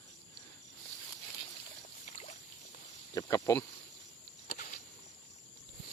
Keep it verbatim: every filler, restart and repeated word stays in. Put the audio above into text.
เก็บกับผม